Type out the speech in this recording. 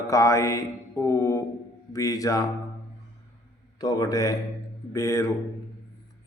ಕಾಯಿ, ಹೂವು, ಬೀಜ, ತೊಗಟೆ, ಬೇರು.